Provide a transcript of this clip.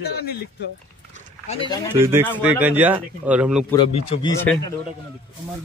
तो ये देख सकते हैं गंजिया, और हम लोग पूरा बीचों बीच है।